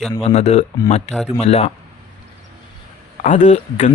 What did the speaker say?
വന്നത് മറ്റാരുമല്ല, അത്.